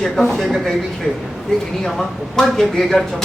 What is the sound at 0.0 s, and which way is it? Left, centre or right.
Speech, centre.